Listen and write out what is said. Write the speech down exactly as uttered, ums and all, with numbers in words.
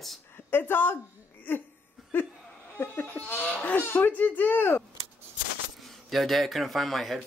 It's all... What'd you do? The other day I couldn't find my headphones.